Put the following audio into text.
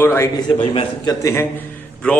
और आईडी से भाई मैसेज करते हैं।